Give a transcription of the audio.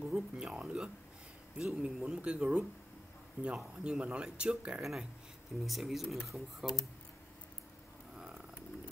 Group nhỏ nữa. Ví dụ mình muốn một cái group nhỏ nhưng mà nó lại trước cả cái này thì mình sẽ ví dụ như 00.